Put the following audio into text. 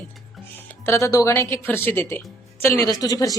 तर आता दोघांना एक एक फरशी देते. चल नीरज, तुझी फरशी.